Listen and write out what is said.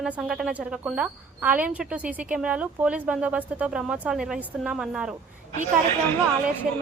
సంఘటన జరగకుండా ఆలయం చుట్టూ సీసీ కెమెరాలు, పోలీస్ బందోబస్తుతో బ్రహ్మోత్సవాలు నిర్వహిస్తున్నామన్నారు. ఈ కార్యక్రమంలో ఆలయ చైర్మన్.